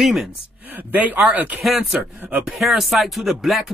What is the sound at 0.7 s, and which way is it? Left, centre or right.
Speech, right.